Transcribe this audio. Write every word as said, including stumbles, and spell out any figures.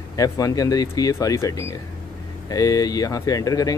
F one के अंदर इसकी ये सारी सेटिंग है। यहाँ से एंटर करेंगे।